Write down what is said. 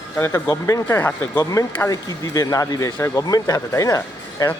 কারণ এটা গভর্নমেন্টের হাতে, গভর্নমেন্ট কারে কী দিবে না দিবে সেটা গভর্নমেন্টের হাতে, তাই না? এটা।